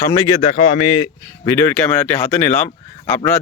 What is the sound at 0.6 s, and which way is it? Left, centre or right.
Speech, left.